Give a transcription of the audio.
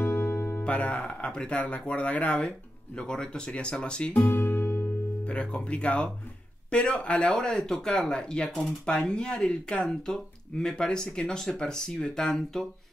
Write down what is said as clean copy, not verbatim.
para apretar la cuerda grave. Lo correcto sería hacerlo así, pero es complicado. Pero a la hora de tocarla y acompañar el canto, me parece que no se percibe tanto.